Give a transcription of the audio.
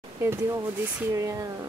If the this area.